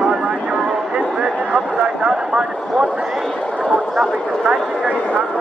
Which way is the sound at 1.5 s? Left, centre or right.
Right.